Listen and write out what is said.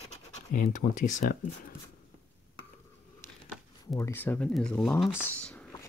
And 27. 47 is a loss.